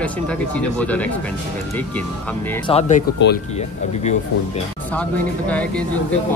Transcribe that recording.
Question था कि चीज़ें बहुत ज़्यादा एक्सपेंसिव है, लेकिन हमने साद भाई को कॉल किया, अभी भी वो फ़ोन पे है। साद भाई ने बताया कि जो उनके।